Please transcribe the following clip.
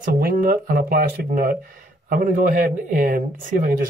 It's a wing nut on a plastic nut. I'm going to go ahead and see if I can just